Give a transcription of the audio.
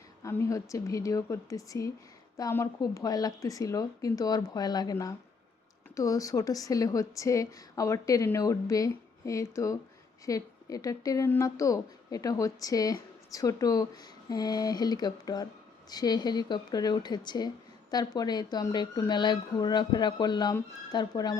আমি হচ্ছে ভিডিও করতেছি। তো আমার খুব ভয় লাগতেছিল, কিন্তু ওর ভয় লাগে না। তো ছোটো ছেলে হচ্ছে আবার ট্রেনে উঠবে। এই তো সে, এটা ট্রেন না তো, এটা হচ্ছে ছোট হেলিকপ্টার। সে হেলিকপ্টারে উঠেছে। তারপরে তো আমরা একটু মেলায় ঘোরাফেরা করলাম। তারপরে।